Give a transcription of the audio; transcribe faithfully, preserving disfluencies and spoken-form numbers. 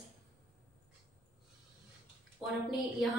और अपने यहाँ।